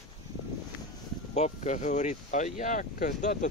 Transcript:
Бабка говорит, а я когда-то